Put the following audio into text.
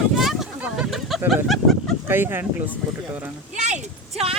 கை hand close போட்டுட்டு வராங்க.